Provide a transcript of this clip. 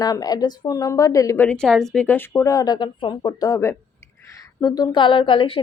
নাম, address, phone number, delivery charge bKash করে order confirm করতে হবে। নতুন কালার কালেকশন।